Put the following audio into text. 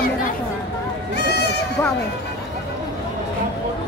Camera ko ah. Go away.